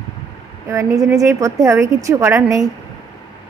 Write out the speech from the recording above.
এবার নিজে নিজেই পড়তে হবে, কিচ্ছু করার নেই।